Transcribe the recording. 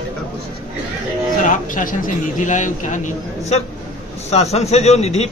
का कोशिश। सर, आप शासन से निधि लाए हो, क्या निधि? सर, शासन से जो निधि।